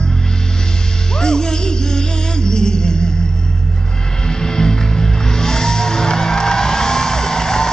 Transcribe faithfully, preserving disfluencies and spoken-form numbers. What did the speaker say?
Yeah, yeah, yeah.